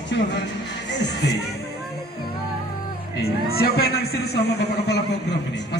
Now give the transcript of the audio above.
Johan SD. Iya. Siapa yang naksir sama Bapak Kepala Program ini?